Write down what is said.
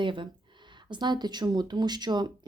Знаєте чому? Тому що